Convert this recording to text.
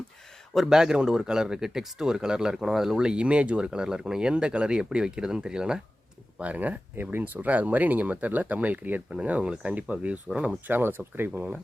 ஒரு பேக்ரவுண்டு ஒரு கலர் இருக்குது, டெக்ஸ்ட் ஒரு கலரில் இருக்கணும், அதில் உள்ள இமேஜ் ஒரு கலரில் இருக்கணும். எந்த கலர் எப்படி வைக்கிறதுன்னு தெரியலனா பாருங்கள் எப்படின்னு சொல்கிறேன். அது மாதிரி நீங்கள் மெத்தடில் தம்ப்நெயில் க்ரியேட் பண்ணுங்கள், உங்களுக்கு கண்டிப்பாக வியூஸ் வரும். நம்ம சேனலை சப்ஸ்கிரைப் பண்ணணும்னா.